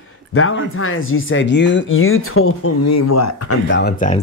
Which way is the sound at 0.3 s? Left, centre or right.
Left.